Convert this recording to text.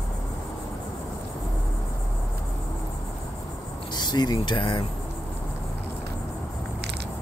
Seeding time.